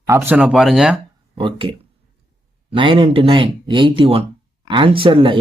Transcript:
ஆப்ஷனை பாருங்கள். Okay, 9 into 9 81. ஆன்சரில்.